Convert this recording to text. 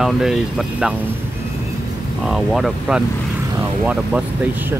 Down there is Bạch Đằng waterfront, water bus station.